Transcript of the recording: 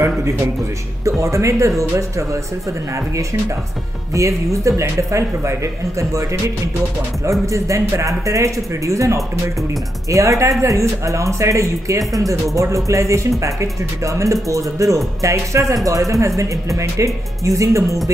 To the home position. To automate the rover's traversal for the navigation task, we have used the Blender file provided and converted it into a point cloud, which is then parameterized to produce an optimal 2D map. AR tags are used alongside a UKF from the robot localization package to determine the pose of the rover. Dijkstra's algorithm has been implemented using the move-based